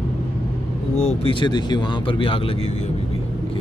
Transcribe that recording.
वो पीछे देखिए, वहाँ पर भी आग लगी हुई है अभी भी।